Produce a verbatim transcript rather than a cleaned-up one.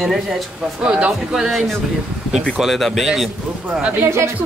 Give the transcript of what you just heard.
Energético pra ficar. Ô, dá um picolé aí, meu querido. Um picolé da Bang? Opa. Energético.